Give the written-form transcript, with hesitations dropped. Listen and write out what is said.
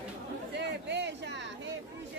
Cerveja, refrigerante.